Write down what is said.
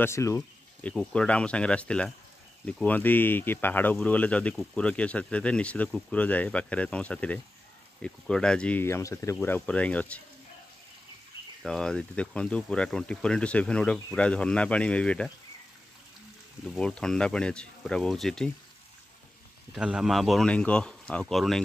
ଆସିଲୁ, ଏ କୁକୁରଟା ଆମ ସାଙ୍ଗରେ ଆସିଥିଲା। କୁହନ୍ତି କି ପାହାଡ଼ ଉପରକୁ ଗଲେ ଯଦି କୁକୁର କିଏ ସାଥିରେ ଥାଏ, ନିଶ୍ଚିତ କୁକୁର ଯାଏ ପାଖରେ ତୁମ ସାଥିରେ। ଏ କୁକୁରଟା ଆଜି ଆମ ସାଥିରେ ପୁରା ଉପରେ ଯାଇକି ଅଛି। ତ ଏଠି ଦେଖନ୍ତୁ, ପୁରା 24x7 ଗୋଟେ ପୁରା ଝରଣା ପାଣି ମେ ବି ଏଇଟା, କିନ୍ତୁ ବହୁତ ଥଣ୍ଡା ପାଣି ଅଛି ପୁରା ବହୁଛି ଏଠି। ଏଇଟା ହେଲା ମା ବରୁଣେଇଙ୍କ ଆଉ କରୁଣେଇଙ୍କ।